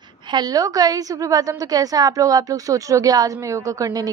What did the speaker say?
Hello guys, Suprabhatam. तो कैसे हैं आप लोग? आप लोग सोच रहे होगे आज मैं योगा करने।